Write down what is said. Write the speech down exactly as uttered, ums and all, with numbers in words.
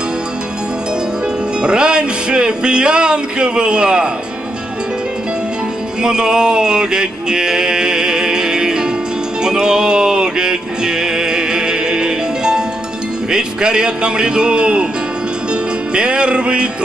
Раньше пьянка была много дней, много дней. Ведь в каретном ряду первый.